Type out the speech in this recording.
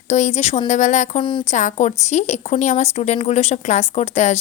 তো এই যে সন্ধেবেলা এখন চা করছি, এক্ষুনি আমার স্টুডেন্টগুলো সব ক্লাস করতে আসবে।